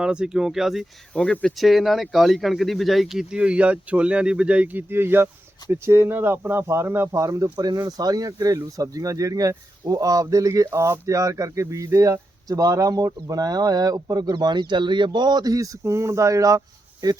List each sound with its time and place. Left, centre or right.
0.0 s speech: centre
1.1 s speech: centre
1.5 s speech: centre; by 7.5 s right
7.5 s speech: right